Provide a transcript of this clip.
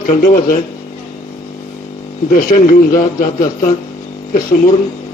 खंडोबाचं आहे. दर्शन घेऊन जात जात असता ते समोरून.